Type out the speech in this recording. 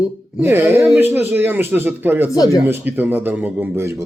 No, Nie, ja myślę, że klawiatury i Zadziała. myszki to nadal mogą być, bo